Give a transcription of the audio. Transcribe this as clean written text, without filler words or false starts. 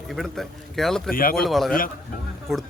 ഇവിടുത്തെ കേരളത്തിലെ ഫുട്ബോൾ വളരാൻ.